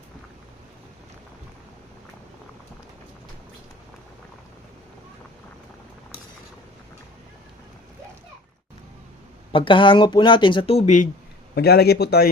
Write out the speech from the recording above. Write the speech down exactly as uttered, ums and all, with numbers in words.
Pagkahango po natin sa tubig, maglalagay po tayo.